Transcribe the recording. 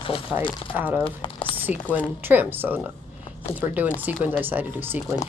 Type out of sequin trim. So since we're doing sequins, I decided to do sequin.